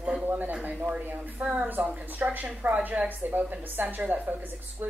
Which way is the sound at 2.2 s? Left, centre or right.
Right.